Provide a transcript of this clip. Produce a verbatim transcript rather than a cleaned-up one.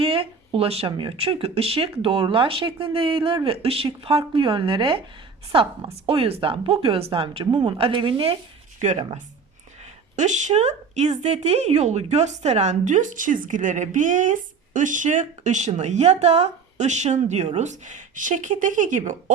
Ulaşamıyor. Çünkü ışık doğrular şeklinde yayılır ve ışık farklı yönlere sapmaz. O yüzden bu gözlemci mumun alevini göremez. Işığın izlediği yolu gösteren düz çizgilere biz ışık ışını ya da ışın diyoruz. Şekildeki gibi.